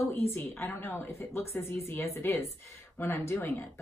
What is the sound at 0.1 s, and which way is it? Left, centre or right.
A woman's voice, left.